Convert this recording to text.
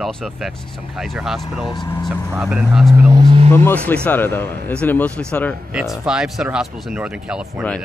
Also affects some Kaiser hospitals, some Provident hospitals. But mostly Sutter, though. Isn't it mostly Sutter? It's 5 Sutter hospitals in Northern California.